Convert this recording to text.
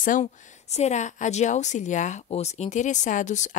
Será a de auxiliar os interessados.